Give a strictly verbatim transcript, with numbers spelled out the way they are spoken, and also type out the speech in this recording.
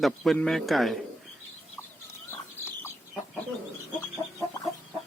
ดับเบิลแม่ไก่